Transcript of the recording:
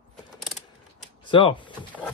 So.